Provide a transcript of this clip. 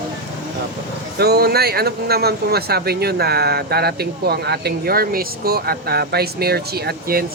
So, Nay, ano po naman po masabi nyo na darating po ang ating Yorme Isko at Vice Mayor Chi Atienza?